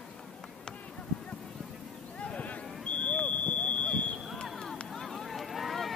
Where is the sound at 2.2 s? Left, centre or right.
Left.